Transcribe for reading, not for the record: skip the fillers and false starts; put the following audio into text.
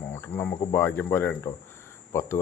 Motor നമുക്ക് ഭാഗ്യം പോലെ കേട്ടോ. 10.